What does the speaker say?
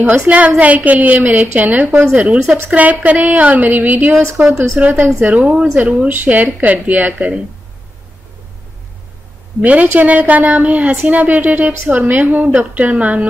हौसला अफजाई के लिए मेरे चैनल को ज़रूर सब्सक्राइब करें और मेरी वीडियोस को दूसरों तक ज़रूर ज़रूर शेयर कर दिया करें। मेरे चैनल का नाम है हसीना ब्यूटी टिप्स और मैं हूं डॉक्टर।